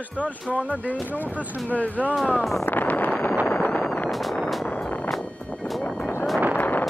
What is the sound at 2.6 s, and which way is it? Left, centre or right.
Speech, left.